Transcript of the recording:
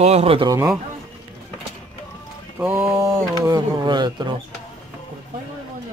Todo es retro, ¿no? Todo es retro.